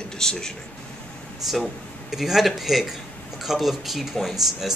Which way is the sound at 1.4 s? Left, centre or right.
Centre.